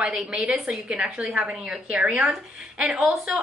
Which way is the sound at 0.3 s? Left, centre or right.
Centre.